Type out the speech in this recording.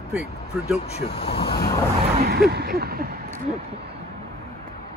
Epic production.